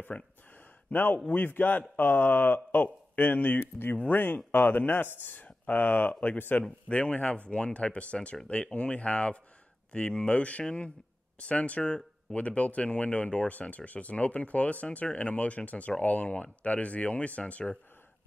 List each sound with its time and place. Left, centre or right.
0.1 s speech: left
1.3 s a man's voice: left
6.9 s speech: left
11.8 s speech: left
12.4 s speech: left